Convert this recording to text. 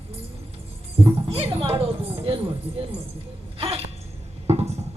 ಏನು ಮಾಡೋದು? ಏನ್ ಮಾಡ್ತೀವಿ, ಏನ್ ಮಾಡ್ತೀವಿ? ಹ.